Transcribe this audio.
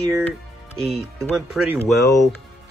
Year, it went pretty well.